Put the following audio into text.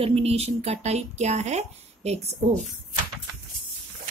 Termination का type क्या है? XO।